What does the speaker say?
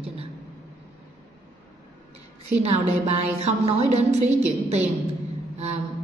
Khi nào đề bài không nói đến phí chuyển tiền?